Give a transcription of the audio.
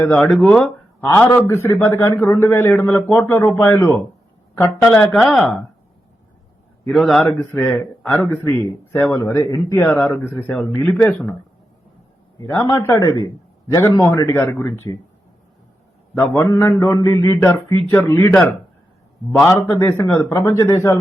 అడుగు. ఆరోగ్యశ్రీ పథకానికి 2,700 కోట్ల రూపాయలు కట్టలేక ఈరోజు ఆరోగ్యశ్రీ సేవలు, అదే ఎన్టీఆర్ ఆరోగ్యశ్రీ సేవలు నిలిపేస్తున్నారు. మీరా మాట్లాడేది జగన్మోహన్ రెడ్డి గారి గురించి? The one and only leader, future leader, భారతదేశం కాదు ప్రపంచ దేశాలు.